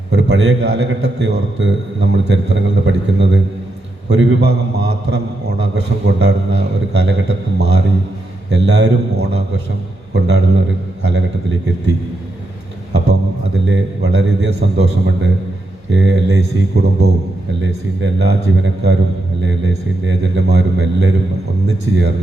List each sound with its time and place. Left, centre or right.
0.1 s a man's voice: right
12.9 s a man's voice: right